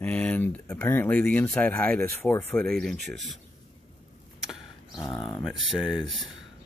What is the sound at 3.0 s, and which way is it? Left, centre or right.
Speech, right.